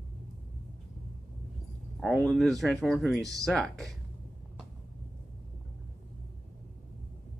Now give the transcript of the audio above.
All of his Transformers movies suck.